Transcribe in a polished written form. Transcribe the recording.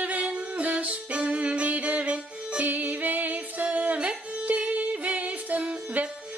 Win, de spin wie de win, die weeft een web, die weeft een web.